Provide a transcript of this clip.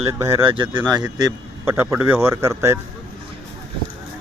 बाहेर राज्यातून आहे ते पटापट व्यवहार करतायत.